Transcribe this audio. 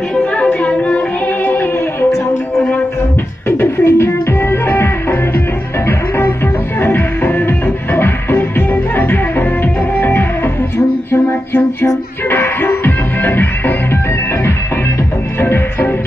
Chum chum chum chum.